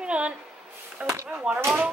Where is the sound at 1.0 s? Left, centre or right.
Right.